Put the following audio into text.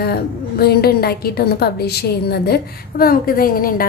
വീണ്ടും ഉണ്ടാക്കിയിട്ടൊന്ന് പബ്ലിഷ് ചെയ്യുന്നത്. അപ്പോൾ നമുക്കിത് എങ്ങനെ